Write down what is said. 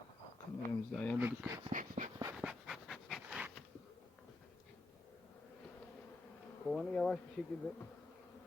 Kameramızı da ayarladık. Kovanı yavaş bir şekilde.